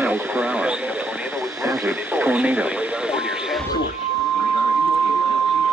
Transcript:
Miles per hour. Hazard, tornado.